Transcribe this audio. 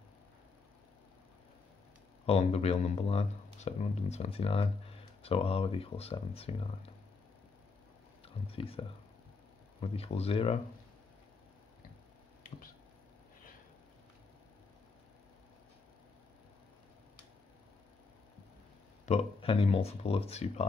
Along the real number line, 729. So r would equal 729. And theta would equal 0. Oops. But any multiple of 2 pi.